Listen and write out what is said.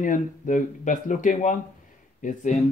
The best looking one. It's in